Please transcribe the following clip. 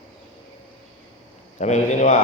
ဒါပေမဲ့ဦးဇင်းတို့က